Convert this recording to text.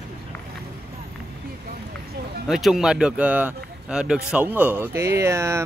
Nói chung mà được sống ở cái.